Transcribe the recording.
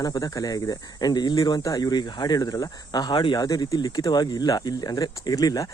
ಜಾನಪದ ಕಲೆಯಾಗಿದೆ. ಆ್ಯಂಡ್ ಇಲ್ಲಿರುವಂಥ ಇವರು ಈಗ ಹಾಡು ಹೇಳಿದ್ರಲ್ಲ, ಆ ಹಾಡು ಯಾವುದೇ ರೀತಿ ಲಿಖಿತವಾಗಿ ಇಲ್ಲ ಇಲ್ಲಿ, ಅಂದರೆ ಇರಲಿಲ್ಲ.